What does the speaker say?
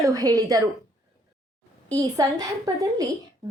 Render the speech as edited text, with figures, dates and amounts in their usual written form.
ಹೇಳಿದರು. ಈ ಸಂದರ್ಭದಲ್ಲಿ.